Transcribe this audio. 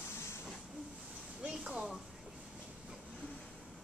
Recall.